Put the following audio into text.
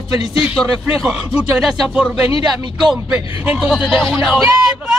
Felicito, Reflejo, muchas gracias por venir a mi compe. Entonces de una hora.